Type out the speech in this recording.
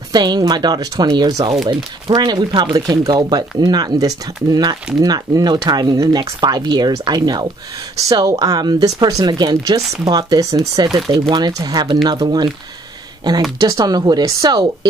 thing. My daughter's 20 years old, and granted, we probably can go, but not in this, no time in the next 5 years, I know. So this person, again, just bought this and said that they wanted to have another one, and I just don't know who it is. So